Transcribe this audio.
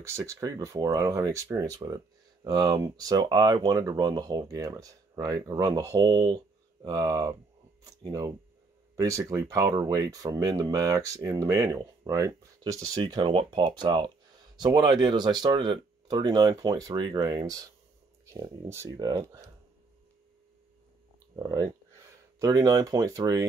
6 Creed before. I don't have any experience with it. So I wanted to run the whole gamut, right? I run the whole, you know, basically powder weight from min to max in the manual, right? Just to see kind of what pops out. So what I did is I started at 39.3 grains. Can't even see that. All right, 39.3.